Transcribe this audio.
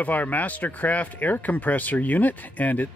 Of our Mastercraft air compressor unit, and it